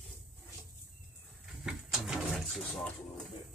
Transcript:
I'm gonna rinse this off a little bit.